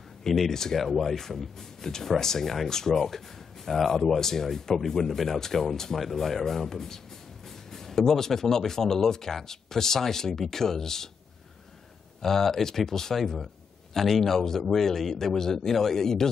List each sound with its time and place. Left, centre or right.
0.5 s speech: centre
12.2 s speech: centre